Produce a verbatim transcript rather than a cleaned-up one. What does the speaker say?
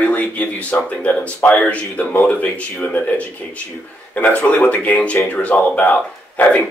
Really give you something that inspires you, that motivates you, and that educates you. And that's really what the Game Changer is all about. Having